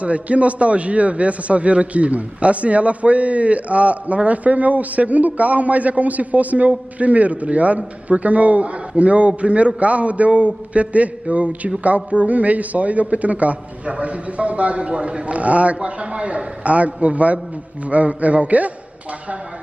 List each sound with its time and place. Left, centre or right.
0.0 s a man's voice: right